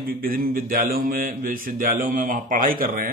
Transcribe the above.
विभिन्न विद्यालयों में, विश्वविद्यालयों में वहां पढ़ाई कर रहे हैं।